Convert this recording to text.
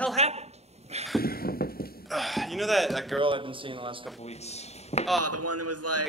Hell happened? You know that girl I've been seeing the last couple weeks? Oh, the one that was like,